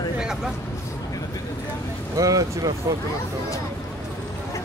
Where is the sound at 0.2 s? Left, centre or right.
Centre.